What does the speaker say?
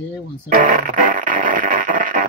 Wan sani.